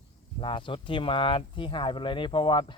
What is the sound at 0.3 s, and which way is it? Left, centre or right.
Speech, left.